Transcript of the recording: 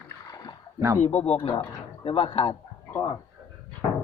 น้ำ นี่บ่บกแล้ว แต่ว่าขาดคอ